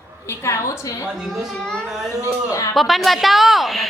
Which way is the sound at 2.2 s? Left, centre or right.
Left.